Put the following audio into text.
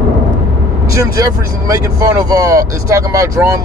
Jim Jefferies is making fun of, is talking about drawing.